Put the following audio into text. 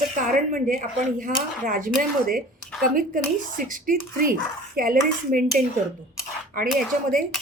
कारण म्हणजे आपण ह्या राजम्यामध्ये कमीत कमी 63 कॅलरीज मेंटेन करतो आणि याच्यामध्ये.